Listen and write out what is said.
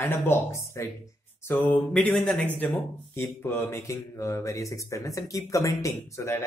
And a box, right? So meet you in the next demo. Keep making various experiments and keep commenting so that